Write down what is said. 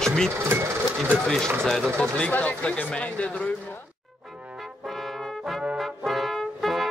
Schmidt in der Zwischenzeit und das liegt auf der Gemeinde drüben.